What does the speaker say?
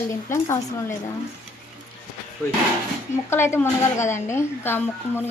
దీంట్లో ఇంకా అవసరం లేదా? ముక్కలు అయితే మునగాలి కదండి, ఇంకా ముక్క మునిగి.